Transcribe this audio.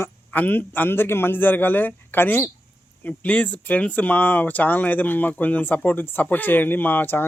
అందరికీ మంచి జరగాలి. కానీ ప్లీజ్ ఫ్రెండ్స్, మా ఛానల్ అయితే మాకు కొంచెం సపోర్ట్ చేయండి మా ఛానల్.